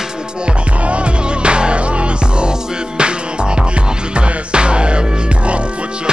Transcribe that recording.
Party over with the cash. When it's all said and done, we get the last laugh. Fuck what you.